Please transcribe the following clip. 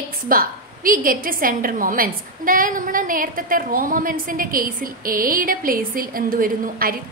X bar, we get centre moments. അതായത് നമ്മൾ നേരത്തെ റോ മൊമെന്റ്സിന്റെ കേസിൽ എയുടെ പ്ലേസിൽ എന്ത് വരുന്നു?